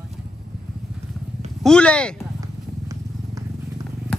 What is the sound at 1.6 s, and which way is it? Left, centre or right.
Speech, centre.